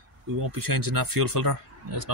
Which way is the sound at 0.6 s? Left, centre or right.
Right.